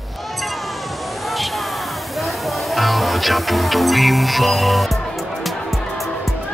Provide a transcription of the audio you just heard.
Ahotsa.info.